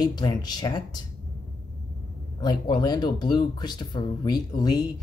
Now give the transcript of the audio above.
Blanchett, like Orlando Bloom, Christopher Lee.